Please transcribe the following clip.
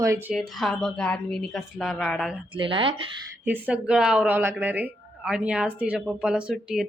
व्हायचे. हा बघा, अन्वीनी कसला राडा घातलेला आहे. हे सगळं आवरावं लागणार आहे आणि आज तिच्या पप्पाला सुट्टी आहे.